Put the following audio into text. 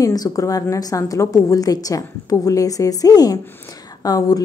నేను శుక్రవారం నాడు సంతలో పువ్వులు తెచ్చా. పువ్వులు వేసేసి ఊర్లో.